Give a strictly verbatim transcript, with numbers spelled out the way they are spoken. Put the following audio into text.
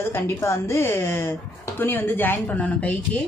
கண்டிப்பாக வந்து துணி வந்து ஜாயின் பண்ணணும் கைக்கு.